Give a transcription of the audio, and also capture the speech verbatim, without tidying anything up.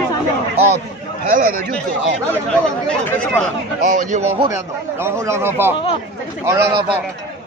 啊，排了的就走啊。哦，你往后面走，然后让他发，啊，让他发。